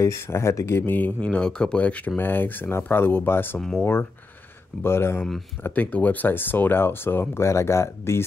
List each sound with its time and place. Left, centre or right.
0.0 s speech: left
0.8 s speech: left
5.6 s speech: left